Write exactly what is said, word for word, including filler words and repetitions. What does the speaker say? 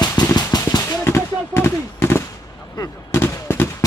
To the special forces.